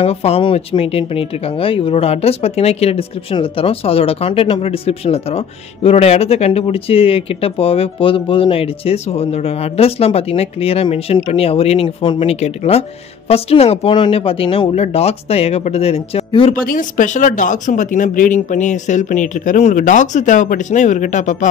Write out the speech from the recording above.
ஃபார்மும் வச்சு மெயின்டைன் பண்ணிட்டு இருக்காங்க. இவரோட அட்ரஸ் பார்த்தீங்கன்னா கீழே டிஸ்கிரிப்ஷனில் தரோம். ஸோ அதோட கான்டாக்ட் நம்பர் டிஸ்கிரிப்ஷனில் தரோம். இவரோட இடத்த கண்டுபிடிச்சி கிட்ட போகவே போதும் போதும்னு ஆயிடுச்சு. ஸோ அதோட அட்ரஸ்லாம் பார்த்தீங்கன்னா கிளியராக மென்ஷன் பண்ணி அவரே நீங்கள் ஃபோன் பண்ணி கேட்டுக்கலாம். ஃபஸ்ட்டு நாங்கள் போனோடனே பார்த்தீங்கன்னா உள்ள டாக்ஸ் தான் ஏகப்பட்டது இருந்துச்சு. இவர் பார்த்தீங்கன்னா ஸ்பெஷலாக டாக்ஸும் பார்த்தீங்கன்னா ப்ரீடிங் பண்ணி சேல் பண்ணிட்டு இருக்காரு. உங்களுக்கு டாக்ஸ் தேவைப்பட்டுச்சுன்னா இவர்கிட்ட அப்பப்போ.